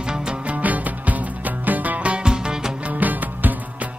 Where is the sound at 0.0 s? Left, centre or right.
Right.